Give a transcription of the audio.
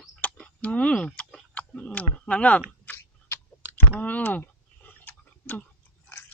ងាញ់។